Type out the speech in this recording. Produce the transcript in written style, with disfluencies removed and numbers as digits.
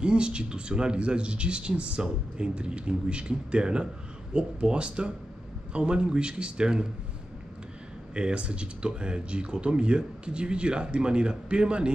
Institucionaliza a distinção entre linguística interna oposta a uma linguística externa. É essa dicotomia que dividirá de maneira permanente.